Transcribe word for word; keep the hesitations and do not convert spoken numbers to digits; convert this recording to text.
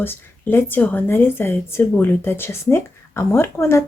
Для цього нарізаю цибулю та часник, а моркву на